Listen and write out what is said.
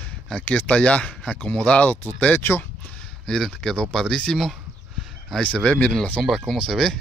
Aquí está ya acomodado tu techo. Miren, quedó padrísimo. Ahí se ve, miren la sombra cómo se ve.